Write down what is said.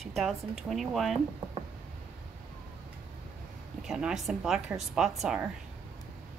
2021. Look how nice and black her spots are.